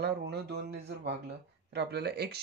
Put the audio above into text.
ऋण 2ने जर भागलं तर आपल्याला x.